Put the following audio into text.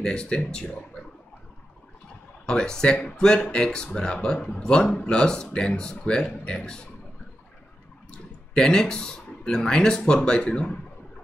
Less than 0 હોય. હવે sec square x બરાબર 1 plus tan square x. Tan x એટલે -4 બાય 3નો.